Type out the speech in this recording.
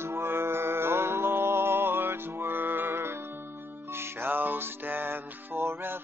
Word, the Lord's word shall stand forever.